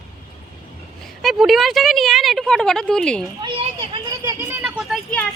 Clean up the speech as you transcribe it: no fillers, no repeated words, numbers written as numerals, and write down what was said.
এই পুঁটি মাছটাকে নিয়ে আয় না, একটু ফটো ফটো তুলি। ওই এখান থেকে দেখে নে না কোথায় কি আছে।